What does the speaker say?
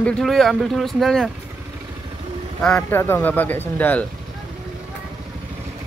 Ambil dulu ya, ambil dulu sendalnya. Ada atau nggak pakai sendal?